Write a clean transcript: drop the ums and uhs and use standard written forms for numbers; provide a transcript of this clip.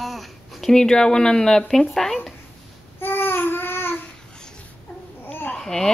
Can you draw one on the pink side?